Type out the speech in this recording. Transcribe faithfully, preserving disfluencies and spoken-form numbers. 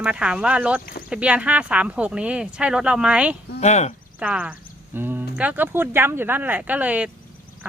มาถามว่ารถทะเบียนห้าสามหกนี้ใช่รถเราไหม อ่า จ้า อืม ก็ก็พูดย้ำอยู่นั่นแหละก็เลย